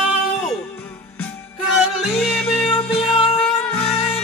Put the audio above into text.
Can't live you beyond.